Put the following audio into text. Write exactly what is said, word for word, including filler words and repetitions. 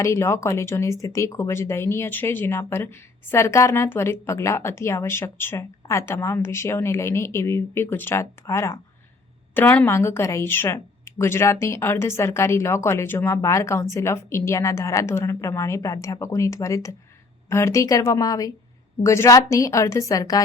લો કોલેજોની સ્થિતિ ખૂબ જ દયનીય છે, જેના પર સરકારના ત્વરિત પગલાં અતિ આવશ્યક છે. આ તમામ વિષયોને લઈને એબીવીપી ગુજરાત દ્વારા ત્રણ માંગ કરાઈ છે. ગુજરાતની અર્ધ સરકારી લો કોલેજોમાં bar council of ઇન્ડિયાના ધારાધોરણ પ્રમાણે પ્રાધ્યાપકોની ત્વરિત ભરતી કરવામાં આવે. ગુજરાતની અર્ધ સરકારી.